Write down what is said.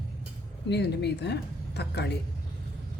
ഇനി ഇതിന്റെ മീതെ തക്കാളി.